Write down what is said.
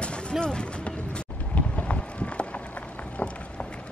No.